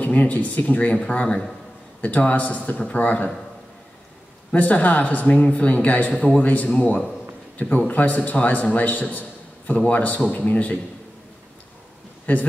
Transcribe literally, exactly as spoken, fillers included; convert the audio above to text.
Community, secondary and primary, the diocese, the proprietor. Mister Hart has meaningfully engaged with all these and more to build closer ties and relationships for the wider school community. His